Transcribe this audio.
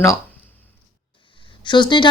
সজনে।